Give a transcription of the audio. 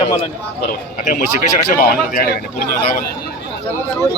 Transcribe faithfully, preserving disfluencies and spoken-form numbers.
बरोबर. आता या म्हशी कशा कशा भावाने या ठिकाणी पूर्ण दावण?